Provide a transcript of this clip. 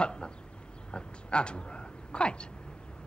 Putnam at Attenborough. Quite.